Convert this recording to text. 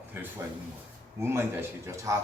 될 수가 있는 거예요. 무슨 말인지 아시겠죠? 자,